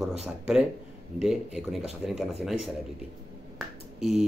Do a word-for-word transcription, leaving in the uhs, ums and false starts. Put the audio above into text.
Rosa Express de eh, Crónica Social Internacional y Celebrity. Y